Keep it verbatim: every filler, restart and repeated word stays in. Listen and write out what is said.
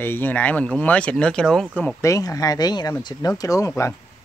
Thì như nãy mình cũng mới xịt nước cho nó uống, cứ một tiếng hay hai tiếng vậy đó mình xịt nước cho nó uống một lần.